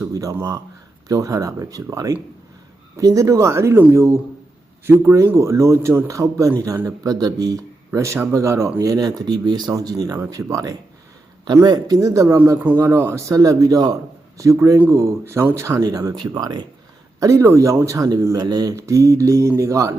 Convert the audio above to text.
ဆိုပြီးတော့မှပြောထားတာပဲဖြစ်ပါတယ်။ပြင်သစ်တို့ကအဲ့ဒီလိုမျိုးယူကရိန်းကိုအလွန်ကျွံထောက်ပံ့နေတာနဲ့ပတ်သက်ပြီးရုရှားဘက်ကတော့အမြဲတမ်းသတိပေးစောင့်ကြည့်နေတာပဲဖြစ်ပါတယ်။ဒါပေမဲ့ပြင်သစ်သမ္မတမက်ခရွန်ကတော့ဆက်လက်ပြီးတော့ယူကရိန်းကိုရောင်းချနေတာပဲဖြစ်ပါတယ်။အဲ့ဒီလိုရောင်းချနေပေမဲ့လည်းဒီလေယာဉ်တွေက